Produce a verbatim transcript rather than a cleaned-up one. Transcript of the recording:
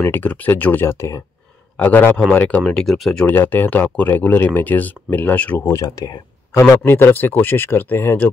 Community group से जुड़ जाते हैं। अगर आप हमारे कम्युनिटी ग्रुप से जुड़ जाते हैं तो आपको रेगुलर इमेजेस मिलना शुरू हो जाते हैं। हम अपनी तरफ से कोशिश करते हैं जो।